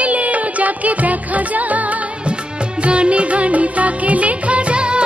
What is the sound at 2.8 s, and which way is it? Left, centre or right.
Music, right.